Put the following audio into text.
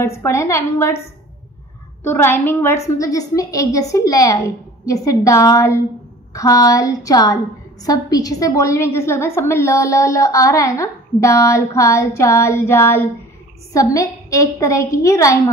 Words पढ़े हैं, rhyming words. तो राइमिंग वर्ड्स मतलब जिसमें एक जैसी लय आए, जैसे डाल, खाल, चाल, सब पीछे से बोलने में एक जैसे लगता है, सब में ल ल ल आ रहा है ना, डाल, खाल, चाल, जाल, सब में एक तरह की ही राइम।